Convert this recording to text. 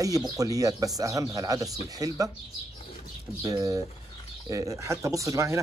اي بقوليات، بس أهمها العدس والحلبه. حتى بصوا يا جماعة هنا.